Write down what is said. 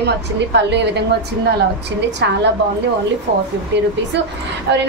వచ్చింది. పళ్ళు ఏ విధంగా వచ్చిందో అలా వచ్చింది. చాలా బాగుంది. Only 450 rupees. ఎవరైనా.